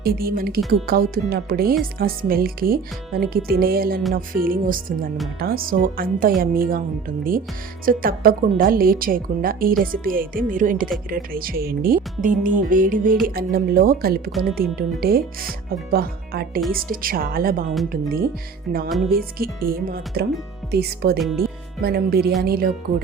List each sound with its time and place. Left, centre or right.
0.0 s speech: right
7.9 s speech: right
18.9 s speech: centre
19.1 s speech: right
21.2 s speech: centre
21.8 s speech: right